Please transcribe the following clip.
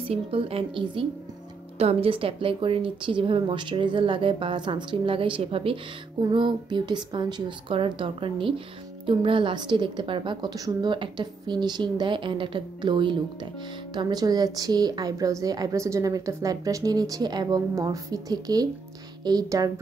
Simple and easy. তো আমি just apply করে নিচ্ছি, যেভাবে ময়শ্চারাইজার লাগাই বা সানস্ক্রিন লাগাই সেভাবেই, কোনো beauty sponge use করার দরকার নেই। তোমরা লাস্টে দেখতে পারবা কত সুন্দর একটা ফিনিশিং দেয় অ্যান্ড একটা গ্লোই লুক দেয়। তো আমরা চলে যাচ্ছি আইব্রাউজে। আইব্রাউজের জন্য আমি একটা ফ্ল্যাট ব্রাশ নিয়ে নিচ্ছি এবং মরফি থেকেই এই ডার্ক।